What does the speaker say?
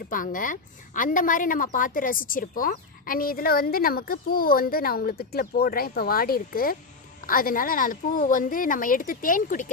இருப்பாங்க. அந்த மாதிரி நம்ம பார்த்து ரசிச்சிருப்போம். அண்ட் இதில் வந்து நமக்கு பூ வந்து நான் உங்களுக்கு பிக்கில் போடுறேன். இப்போ வாடி இருக்குது. அதனால நான் அந்த பூவை வந்து நம்ம எடுத்து தேன் குடிக்க.